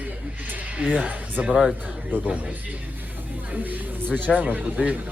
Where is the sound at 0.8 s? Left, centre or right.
Right.